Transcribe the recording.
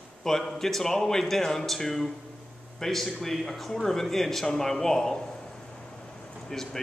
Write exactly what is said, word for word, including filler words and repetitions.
But gets it all the way down to basically a quarter of an inch on my wall is basically.